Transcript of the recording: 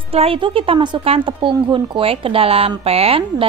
Setelah itu kita masukkan tepung hunkwe ke dalam pan dan